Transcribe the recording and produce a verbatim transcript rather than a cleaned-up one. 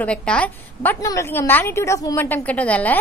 Vector. But நம்மளுக்கு இங்கே magnitude of momentum கேட்டதால.